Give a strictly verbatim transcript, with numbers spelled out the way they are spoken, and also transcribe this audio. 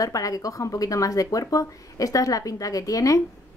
Para que coja un poquito más de cuerpo. Esta es la pinta que tiene.